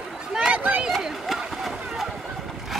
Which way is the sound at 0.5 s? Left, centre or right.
Right.